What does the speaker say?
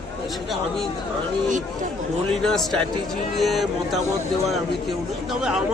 সেটা আমি আমি মলিনা স্ট্র্যাটেজি নিয়ে মতামত দেওয়ার আমি কেউ নই, তবে আমার।